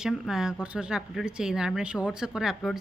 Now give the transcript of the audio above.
കുറച്ച് കുറച്ച് അപ്ലോഡ് ചെയ്യുന്നതാണ്. പിന്നെ ഷോർട്സ് കുറേ അപ്ലോഡ്.